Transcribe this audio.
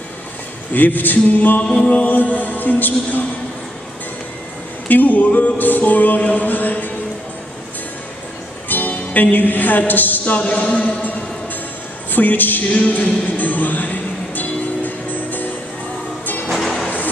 If tomorrow all the things were gone you worked for all your life, and you had to start again for your children and your wife.